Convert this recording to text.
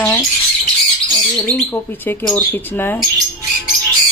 है और ये रिंग को पीछे की ओर खींचना है।